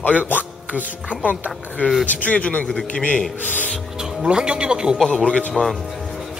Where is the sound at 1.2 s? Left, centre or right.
Right.